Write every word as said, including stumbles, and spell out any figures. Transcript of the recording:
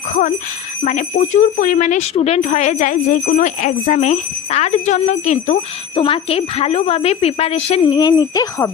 এখন মানে প্রচুর পরিমাণে স্টুডেন্ট হয়ে যায় যে কোনো এক্সামে, তার জন্য কিন্তু তোমাকে ভালোভাবে প্রিপারেশন নিয়ে নিতে হবে।